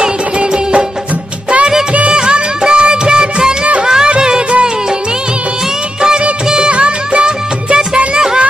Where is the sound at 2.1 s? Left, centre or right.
Right.